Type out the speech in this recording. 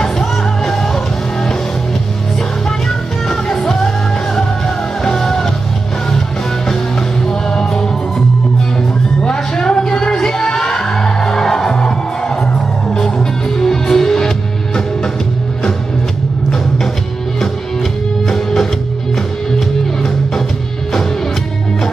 Слов. Все понятно без слов. Ваши руки, друзья!